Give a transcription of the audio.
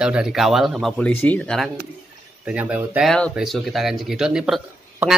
Kita udah dikawal sama polisi. Sekarang udah nyampe hotel, besok kita akan cekidot. Ini.